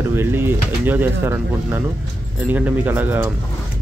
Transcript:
వెళ్ళి ఎంజాయ్ చేస్తారనుకుంటున్నాను. ఎందుకంటే మీకు అలాగా.